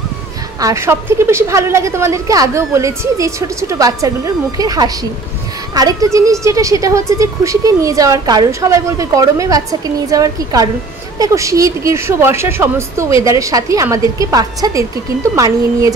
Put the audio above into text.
আর সব থেকে বেশি ভালো লাগে তোমাদেরকে আগেও বলেছি যে ছোট ছোট বাচ্চাগুলোর মুখের হাসি। আরেকটা জিনিস যেটা, সেটা হচ্ছে যে খুশিকে নিয়ে যাওয়ার কারণ। সবাই বলবে গরমে বাচ্চাকে নিয়ে যাওয়ার কি কারণ? দেখো, শীত, গ্রীষ্ম, বর্ষা সমস্ত ওয়েদারের সাথেই আমাদেরকে বাচ্চাদেরকে কিন্তু মানিয়ে নিয়ে।